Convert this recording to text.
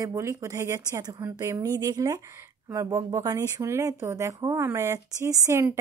বলি কোথায় যাচ্ছি, এতক্ষণ তো এমনিই দেখলে, আমার বকবকানি শুনলে। তো দেখো আমরা যাচ্ছি।